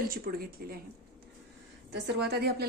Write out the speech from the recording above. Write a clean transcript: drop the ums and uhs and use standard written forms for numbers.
वेलची पूड घेतलेली आहे. तर सर्वात आधी आपल्याला